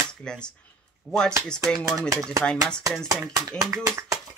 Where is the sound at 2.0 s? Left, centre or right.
Right.